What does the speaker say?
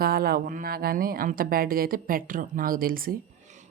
ఉన్నా కానీ అంత బ్యాడ్గా అయితే పెట్టరు నాకు తెలిసి.